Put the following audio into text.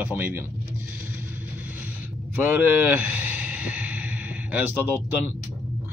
Familjen. För äldsta dottern.